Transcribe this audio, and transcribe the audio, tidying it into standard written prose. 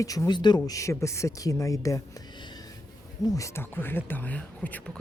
Чомусь дорожче без сатіна йде. Ну, ось так виглядає. Хочу показати.